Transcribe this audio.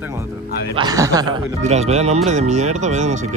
Tengo otro. A ver. Dirás, vaya nombre de mierda, vaya no sé qué.